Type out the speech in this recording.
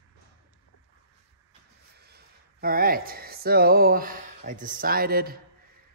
All right, so I decided